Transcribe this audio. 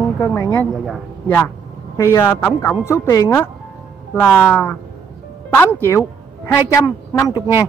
Cân này nha. Dạ. Dạ. Thì tổng cộng số tiền á là 8.250.000.